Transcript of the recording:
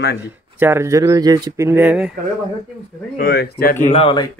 आणली. Charger बिर्जरची pin B आहे. होय, चार्जिंग लावायला.